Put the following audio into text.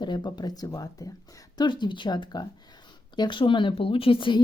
Треба працювати. Тож, дівчатка, якщо в мене вийде,